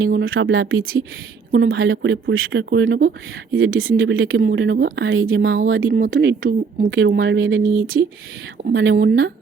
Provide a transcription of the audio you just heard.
এগুলো সব লাফিয়েছি, এগুলো ভালো করে পরিষ্কার করে নেবো। এই যে ড্রেসিং টেবিলটাকে মুড়ে নেবো। আর এই যে মাওবাদীর মতন একটু মুখে রুমাল বেঁধে নিয়েছি, মানে ওড়না।